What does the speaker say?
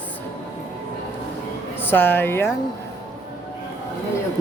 Sayang.